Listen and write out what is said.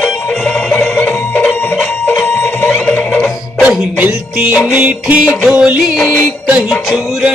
कहीं मिलती मीठी गोली, कहीं चूर्ण।